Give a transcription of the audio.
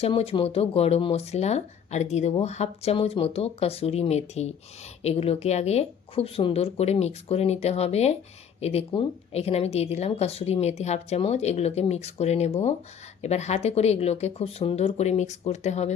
চামচ মতো গরম মশলা আর দিয়ে দেবো হাফ চামচ মতো কাসুরি মেথি। এগুলোকে আগে খুব সুন্দর করে মিক্স করে নিতে হবে। এ দেখুন, এখানে আমি দিয়ে দিলাম কাসুরি মেথি হাফ চামচ। এগুলোকে মিক্স করে নেব। এবার হাতে করে এগুলোকে খুব সুন্দর করে মিক্স করতে হবে।